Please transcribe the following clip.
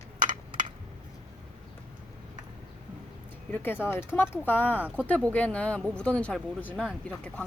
이렇게 해서 토마토가 겉에 보기에는 뭐 묻었는지 잘 모르지만 이렇게.